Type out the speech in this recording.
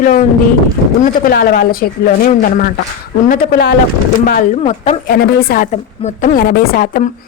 ఉంది? ఉన్నత కులాల వాళ్ళ చేతుల్లోనే ఉందన్నమాట. ఉన్నత కులాల కుటుంబాలు మొత్తం 80%, మొత్తం 80%.